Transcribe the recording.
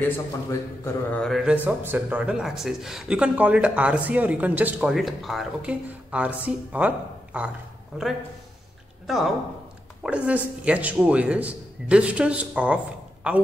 Radius of centroidal axis. You can call it RC or you can just call it R. Okay, RC or R. All right. Now, what is this HO is? Distance of